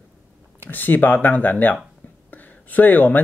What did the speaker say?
细胞当燃料。所以我们。